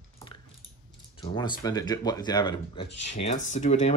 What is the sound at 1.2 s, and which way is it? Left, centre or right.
Speech, centre.